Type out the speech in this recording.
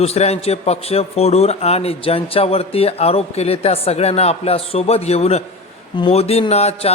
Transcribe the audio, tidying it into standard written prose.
दुसऱ्यांचे पक्ष फोडून आणि ज्यांच्यावरती आरोप केले त्या सगळ्यांना आपल्या सोबत घेऊन मोदींना.